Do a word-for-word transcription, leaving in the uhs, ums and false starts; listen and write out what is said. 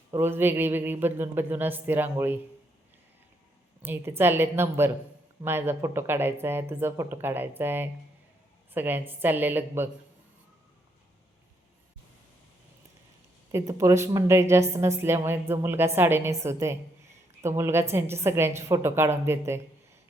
रोज वेगळी वेगळी बदलून बदलून असते रांगोळी. इथे चाललेत नंबर, माझा फोटो काढायचा आहे, तुझा फोटो काढायचा आहे, सगळ्यांचे चालले लगबग. तिथं पुरुष मंडळी जास्त नसल्यामुळे जो मुलगा साडी नेसवतोय तो मुलगाच ह्यांचे सगळ्यांचे फोटो काढून देतोय.